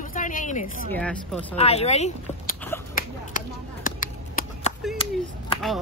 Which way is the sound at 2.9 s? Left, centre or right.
Left.